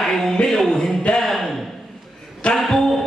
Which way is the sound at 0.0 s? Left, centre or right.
Centre.